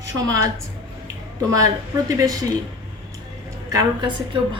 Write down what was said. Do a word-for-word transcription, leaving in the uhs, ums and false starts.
সমাজ, তোমার প্রতিবেশী, কারোর কাছে কেউ।